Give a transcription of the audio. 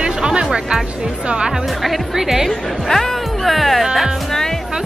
Finished all my work actually, so I had a free day. Oh, that's nice. How's